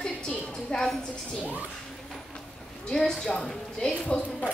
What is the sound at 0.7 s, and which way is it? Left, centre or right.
Speech, left.